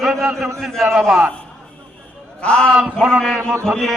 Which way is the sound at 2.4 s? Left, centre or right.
Centre.